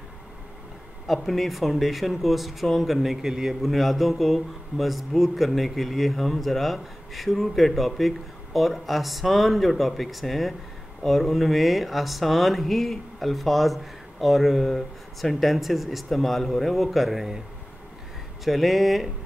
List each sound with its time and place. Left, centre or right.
1.0 s speech: centre
18.4 s speech: centre